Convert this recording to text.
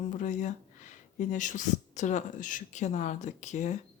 Burayı yine şu kenardaki.